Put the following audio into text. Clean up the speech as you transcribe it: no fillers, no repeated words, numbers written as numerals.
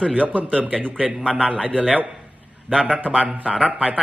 ช่วยเหลือเพิ่มเติมแก่ยูเครนมานานหลายเดือนแล้ว ด้านรัฐบาลสหรัฐภายใต้